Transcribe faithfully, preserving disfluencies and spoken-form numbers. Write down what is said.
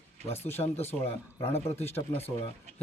वास्तुशांत सोहळा, प्राणप्रतिष्ठापना सोहळा.